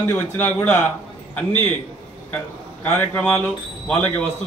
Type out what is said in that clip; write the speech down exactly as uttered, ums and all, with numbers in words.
మంది వచ్చినా కూడా అన్ని కార్యక్రమాలు వాళ్ళకి వస్తు.